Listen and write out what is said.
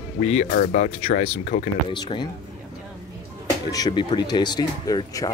We are about to try some coconut ice cream. It should be pretty tasty. They're chopping.